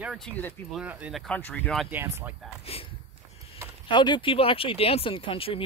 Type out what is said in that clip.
Guarantee you that people in the country do not dance like that. How do people actually dance in country music?